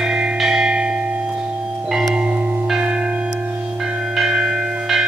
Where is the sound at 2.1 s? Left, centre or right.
Centre.